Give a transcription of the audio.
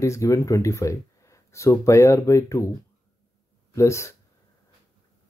Is given 25. So pi r by 2 plus